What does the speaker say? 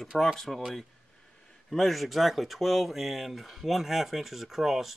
Approximately, it measures exactly 12 1/2 inches across.